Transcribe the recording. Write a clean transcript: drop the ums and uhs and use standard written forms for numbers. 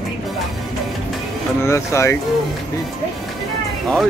Another side. See how